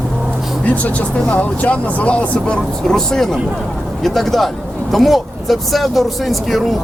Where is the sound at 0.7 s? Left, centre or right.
Left.